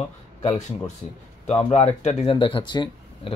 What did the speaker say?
Collection করছি। তো আমরা আরেকটা ডিজাইন দেখাচ্ছি। এটা।